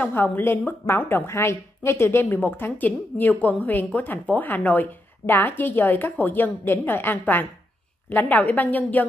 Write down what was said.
Sông Hồng lên mức báo động 2. Ngay từ đêm 11 tháng 9, nhiều quận huyện của thành phố Hà Nội đã di dời các hộ dân đến nơi an toàn. Lãnh đạo Ủy ban Nhân dân